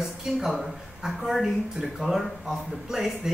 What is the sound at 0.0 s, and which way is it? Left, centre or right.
A woman's voice, centre.